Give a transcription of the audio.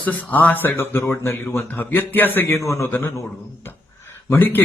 ಆ side of the road ನಲ್ಲಿರುವಂತಹ ವ್ಯತ್ಯಾಸ ಏನು ಅನ್ನೋದನ್ನ ನೋಡು ಅಂತ. ಮಡಿಕೆ.